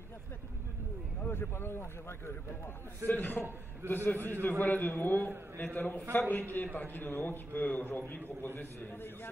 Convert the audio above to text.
Ah ouais, j'ai pas le droit, c'est vrai que j'ai pas le droit. C'est le nom de ce fils de Voilà de Nouveau, l'étalon fabriqué par Guy Nono, qui peut aujourd'hui proposer ses